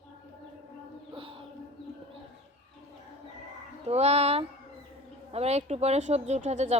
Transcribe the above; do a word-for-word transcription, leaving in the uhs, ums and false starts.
তোয়া, আমরা একটু পরে সবজি উঠাতে যাব।